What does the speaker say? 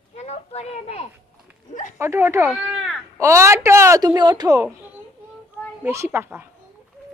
ওঠো ওঠো ওঠো, তুমি ওঠো, বেশি পাকা।